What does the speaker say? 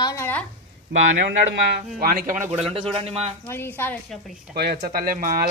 బానే ఉన్నాడు మా. వానికి ఏమైనా గుడలుంటే చూడండి మా. మళ్ళీ ఈసారి వచ్చినప్పుడు ఇస్తా. పోయి వచ్చా తల్లే మా.